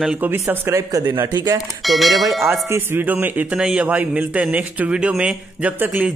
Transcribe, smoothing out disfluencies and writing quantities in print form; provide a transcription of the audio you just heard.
को भी सब्सक्राइब कर देना, ठीक है। तो मेरे भाई आज की इस वीडियो में इतना ही है भाई, मिलते हैं नेक्स्ट वीडियो में, जब तक के लिए।